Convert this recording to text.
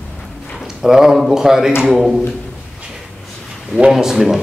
رواه البخاري ومسلم.